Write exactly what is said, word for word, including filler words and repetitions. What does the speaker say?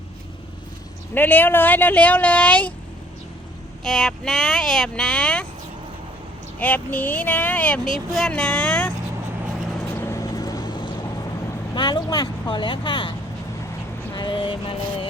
เร็วๆเลยเร็วๆเลย แอบนะ แอบนะ แอบหนีนะ แอบหนีเพื่อนนะ มาลูกมา พอแล้วค่ะ มาเลยมาเลย